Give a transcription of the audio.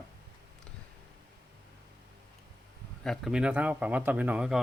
แอดก็มีแนวทางฝากมาตอนพี่น้องก็เก่า